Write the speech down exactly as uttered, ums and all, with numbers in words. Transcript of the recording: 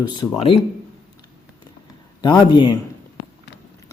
လို့ဆိုပါတယ်။ဒါအပြင်။